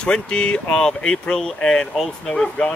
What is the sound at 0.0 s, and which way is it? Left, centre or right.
Speech, left.